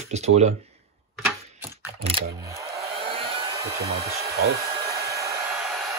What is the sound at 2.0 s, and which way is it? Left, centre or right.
Speech, centre.